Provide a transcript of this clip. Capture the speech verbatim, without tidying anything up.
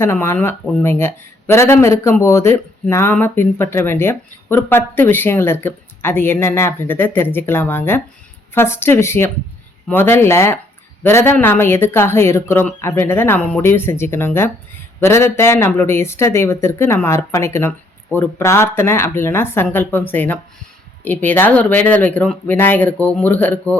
நிதர்சனமான உண்மைங்க. விரதம் இருக்கும்போது நாம் பின்பற்ற வேண்டிய ஒரு பத்து விஷயங்கள் இருக்குது. அது என்னென்ன அப்படின்றத தெரிஞ்சுக்கலாம் வாங்க. ஃபஸ்ட்டு விஷயம், முதல்ல விரதம் நாம் எதுக்காக இருக்கிறோம் அப்படின்றத நாம் முடிவு செஞ்சுக்கணுங்க. விரதத்தை நம்மளுடைய இஷ்ட தெய்வத்திற்கு நம்ம அர்ப்பணிக்கணும். ஒரு பிரார்த்தனை அப்படி இல்லைன்னா சங்கல்பம் செய்யணும். இப்போ ஏதாவது ஒரு வேண்டுதல் வைக்கிறோம், விநாயகருக்கோ முருகருக்கோ.